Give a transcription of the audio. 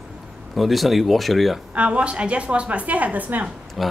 No, this one you wash already. Wash, I just wash, but still have the smell.